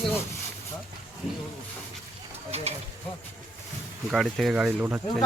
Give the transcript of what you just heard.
গাড়ি থেকে গাড়ি লোড হচ্ছে।